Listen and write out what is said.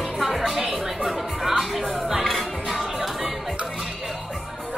He tells her, hey, like, you can stop, and she's like, she doesn't. Like, what are you gonna do?